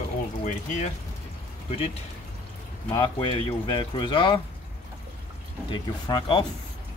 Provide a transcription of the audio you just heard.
All the way here, put it, mark where your Velcros are, take your frunk off.